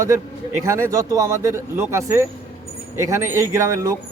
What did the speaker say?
আমাদের এখানে যত আমাদের লোক আছে, এখানে এই গ্রামের লোক।